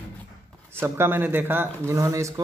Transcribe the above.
सबका मैंने देखा जिन्होंने इसको।